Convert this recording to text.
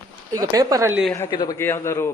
ಈಗ ಪೇಪರ್ ಅಲ್ಲಿ ಹಾಕಿದ ಬಗ್ಗೆ ಯಾವ್ದಾದ್ರು?